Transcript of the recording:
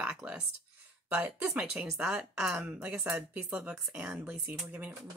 backlist. But this might change that. Like I said, Peace Love Books and Lacey were giving it